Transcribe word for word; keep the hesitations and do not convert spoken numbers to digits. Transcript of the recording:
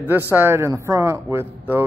This side in the front with the